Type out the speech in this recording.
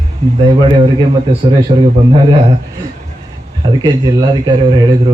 ದಯಮಾಡಿ ಅವರಿಗೆ ಮತ್ತು ಸುರೇಶ್ ಅವರಿಗೆ ಬಂದಾಗ ಅದಕ್ಕೆ ಜಿಲ್ಲಾಧಿಕಾರಿ ಅವರು ಹೇಳಿದರು.